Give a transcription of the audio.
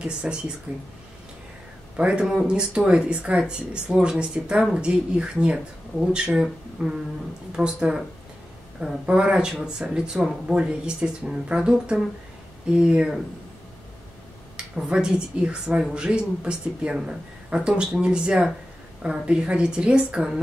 С сосиской. Поэтому не стоит искать сложности там, где их нет. Лучше просто поворачиваться лицом к более естественным продуктам и вводить их в свою жизнь постепенно. О том, что нельзя переходить резко.